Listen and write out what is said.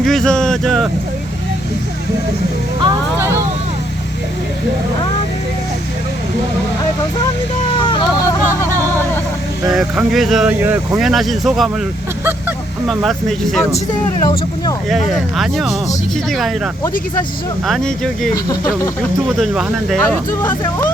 광주에서 저 아, 진짜요? 아, 감사합니다. 감사합니다. 네, 광주에서 공연하신 소감을 한번 말씀해 주세요. 아, 취재를 나오셨군요. 예. 아니요. 취재가 아니라 어디 기사시죠? 아니 저기 좀 유튜브도 좀 하는데요. 아, 유튜브 하세요?